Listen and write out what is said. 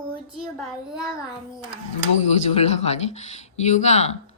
오지 말라가 아니야. 모기 오지 말라고 아니? 이유가.